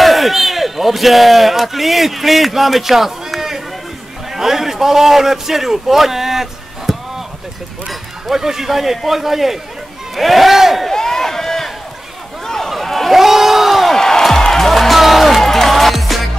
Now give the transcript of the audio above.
Dobře, a klid, klid, máme čas. A udrž balón vepředu, pojď. Pojď, Boží, za něj, pojď za něj. Hej!